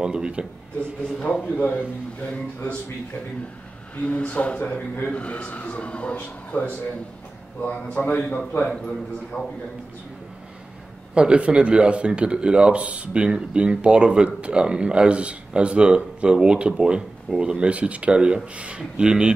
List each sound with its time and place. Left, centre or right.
0.0 s speech: centre
3.9 s a man's voice: left
6.1 s a man's voice: left
8.6 s a man's voice: centre
11.1 s speech: right